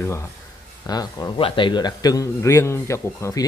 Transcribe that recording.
Rửa. Đó, có loại tẩy rửa đặc trưng riêng cho của Phoenix.